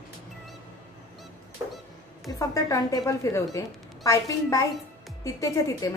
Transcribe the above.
मी फक्त turn table फिरवते. Piping bag तिथेच्या तिथे.